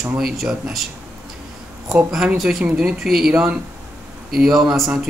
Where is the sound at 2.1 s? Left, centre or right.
Centre.